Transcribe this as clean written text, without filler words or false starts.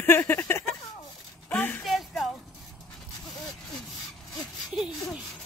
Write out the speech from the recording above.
Watch this though.